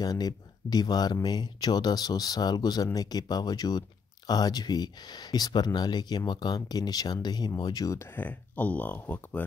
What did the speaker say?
जानिब दीवार में 1400 साल गुज़रने के बावजूद आज भी इस परनाले के मकाम की निशानदेही मौजूद है। अल्लाहु अकबर।